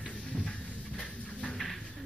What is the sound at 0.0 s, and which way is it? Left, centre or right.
Music, left.